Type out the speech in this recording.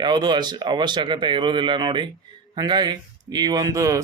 ಯಾವುದು ಅವಶ್ಯಕತೆ ಇರುವುದಿಲ್ಲ ನೋಡಿ. ಹಾಗಾಗಿ ಈ ಒಂದು.